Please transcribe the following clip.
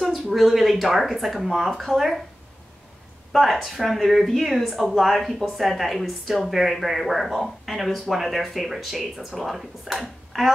This one's really, really dark. It's like a mauve color. But from the reviews, a lot of people said that it was still very, very wearable, and it was one of their favorite shades. That's what a lot of people said. I